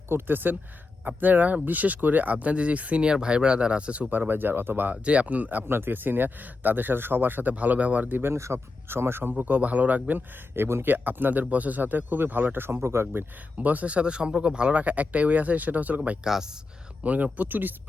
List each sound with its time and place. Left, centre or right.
0.1 s speech: right
4.3 s speech: right
4.9 s speech: right
5.6 s speech: right
8.2 s speech: right
8.9 s speech: right
9.3 s speech: right
10.8 s speech: right
12.8 s speech: right
13.6 s speech: right
16.2 s speech: centre
17.0 s speech: right